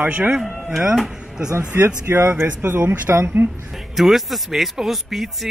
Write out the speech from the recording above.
Ja, da sind 40 Jahre Vespas oben gestanden. Du hast das Vespa-Hospiz.